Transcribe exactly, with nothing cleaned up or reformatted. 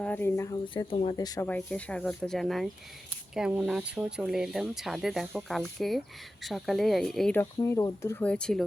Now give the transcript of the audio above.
রিনা হাউসে তোমাদের সবাইকে স্বাগত জানাই। কেমন আছো? চলে এলাম ছাদে। দেখো, কালকে সকালে এই রকমই রোদ্দুর হয়েছিল।